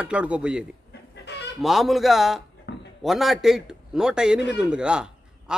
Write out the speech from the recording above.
మాట్లాడుకోబోయేది మామూలుగా 108 108 ఉంది కదా.